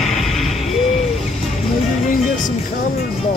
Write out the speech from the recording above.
Maybe we can get some colored balls.